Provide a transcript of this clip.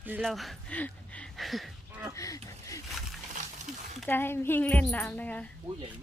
เรา จะให้มิ่งเล่นน้ำนะคะ ผู้ใหญ่